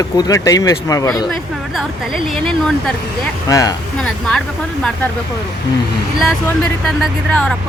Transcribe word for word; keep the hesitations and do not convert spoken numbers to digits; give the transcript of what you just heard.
ಕೂತ್ಕೊಂಡು time waste ಮಾಡಬಾರ್ದು. Time waste ಮಾಡ್ಬಾರ್ದು. ಅವ್ರ ತಲೆಯಲ್ಲಿ ಏನೇನು ನೋಡ್ತಾ ಇರ್ತಿದೆ, ಹಾಂ ನಾನು ಅದ್ ಮಾಡ್ಬೇಕು ಅಂದ್ರೆ ಮಾಡ್ತಾ ಇರ್ಬೇಕು ಅವರು. ಹ್ಞೂ ಹ್ಞೂ ಇಲ್ಲ ಸೋಂಬೇರಿ ತಂದಾಗಿದ್ರೆ ಅವ್ರ ಅಪ್ಪ.